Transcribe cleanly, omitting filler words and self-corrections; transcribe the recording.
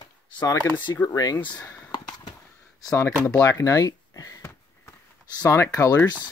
Sonic and the Secret Rings, Sonic and the Black Knight, Sonic Colors.